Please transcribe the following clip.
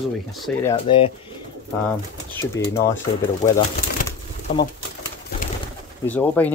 We can see it out there. Should be a nice little bit of weather. Come on. He's all been